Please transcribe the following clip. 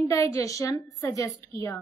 Indigestion suggest किया।